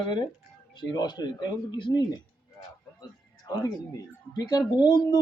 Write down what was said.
করে সেই রসটা দিত। এখন তো কিছুই নেই, বেকার গন্ধ।